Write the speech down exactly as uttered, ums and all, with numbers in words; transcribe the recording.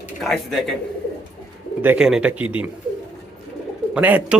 Guys দেখেন, দেখেন এটা কি ডিম, মানে এত।